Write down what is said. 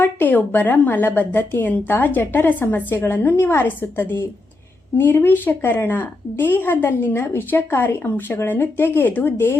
ಹೊಟ್ಟೆಯುಬ್ಬರ, ಮಲಬದ್ಧತೆಯಂತಹ ಜಠರ ಸಮಸ್ಯೆಗಳನ್ನು ನಿವಾರಿಸುತ್ತದೆ. ನಿರ್ವಿಷೀಕರಣ: ದೇಹದಲ್ಲಿನ ವಿಷಕಾರಿ ಅಂಶಗಳನ್ನು ತೆಗೆದು.